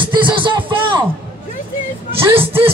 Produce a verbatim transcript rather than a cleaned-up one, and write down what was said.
Justice aux enfants. Justice.